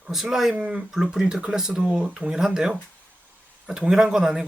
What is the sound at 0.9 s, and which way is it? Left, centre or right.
Speech, centre.